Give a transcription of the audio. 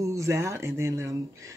Ooze out and then let them